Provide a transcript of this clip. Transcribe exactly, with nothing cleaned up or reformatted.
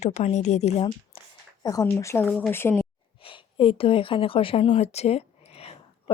একটু পানি দিয়ে দিলাম। এখন মশলাগুলো কষিয়ে নিই। এই তো এখানে কষানো হচ্ছে।